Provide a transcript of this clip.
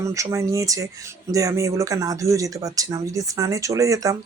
এমন সময় নিয়েছে যে আমি এগুলোকে না ধুয়েও যেতে পারছি না। আমি যদি স্নানে চলে যেতাম।